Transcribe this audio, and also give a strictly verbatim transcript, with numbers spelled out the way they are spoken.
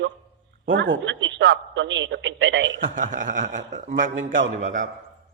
วงกลม มันสิชอบตัวนี้ก็เป็นไปได้ มักหนึ่งเก้านี่บ่ครับ